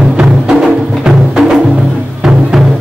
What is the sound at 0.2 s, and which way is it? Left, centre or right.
Music, centre.